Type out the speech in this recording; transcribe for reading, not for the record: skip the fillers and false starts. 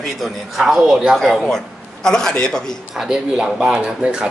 พี่ตัวนี้ ขาโหดครับผม ขาโหดเอาแล้วขาเดฟป่ะพี่ ขาเดฟอยู่หลังบ้านครับนั่นขา